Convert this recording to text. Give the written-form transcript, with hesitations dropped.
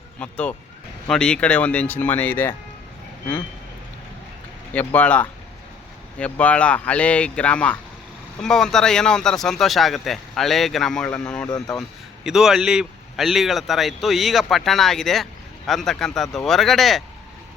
ಮತ್ತು ನೋಡಿ, ಈ ಕಡೆ ಒಂದು ಹೆಂಚಿನ ಮನೆ ಇದೆ. ಹೆಬ್ಬಾಳ, ಹೆಬ್ಬಾಳ ಹಳೇ ಗ್ರಾಮ. ತುಂಬ ಒಂಥರ ಏನೋ ಒಂಥರ ಸಂತೋಷ ಆಗುತ್ತೆ ಹಳೇ ಗ್ರಾಮಗಳನ್ನು ನೋಡುವಂಥ ಒಂದು. ಇದು ಹಳ್ಳಿಗಳ ಥರ ಇತ್ತು, ಈಗ ಪಟ್ಟಣ ಆಗಿದೆ ಅಂತಕ್ಕಂಥದ್ದು. ಹೊರಗಡೆ.